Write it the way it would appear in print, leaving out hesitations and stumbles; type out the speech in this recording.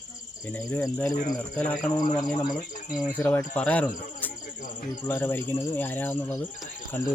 പിന്നെ ഇത് എന്തായാലും ഒരു നിർത്തലാക്കണമെന്ന് പറഞ്ഞ് നമ്മൾ സ്ഥിരമായിട്ട് പറയാറുണ്ട്. ഈ പിള്ളേരെ വലിക്കുന്നത് ആരാന്നുള്ളത് കണ്ടു.